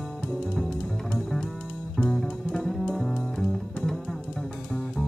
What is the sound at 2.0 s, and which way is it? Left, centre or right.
Music, centre.